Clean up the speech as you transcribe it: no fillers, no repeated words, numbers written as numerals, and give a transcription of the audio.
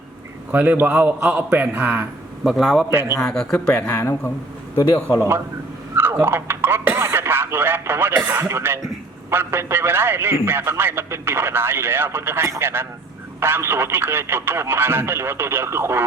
ข่อยเลยบอกเอา85บักลาว่า85ก็คือ85นำเขาตัวเดียวเขาหรอ มัน ผมว่าจะถามอยู่แอปผมว่าจะถามอยู่ใน มันเป็นไปไม่ได้เลข8มันไม่มันเป็นปริศนาอยู่แล้วเพิ่นจะให้แค่นั้น ตามสูตรที่เคยจุดธูปมานะถ้าเหลือตัวเดียวคือคู